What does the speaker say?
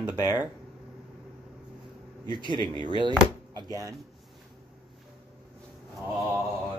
The bear? You're kidding me, really? Again? Oh,